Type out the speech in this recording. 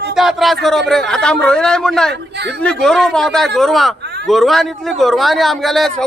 कित्याक त्रास करप रे? आतां आमी रोयनाय म्हूण नाय, इतली गोरवां पावताय, गोरवां गोरवान इतली गोरवांनी आमगेले.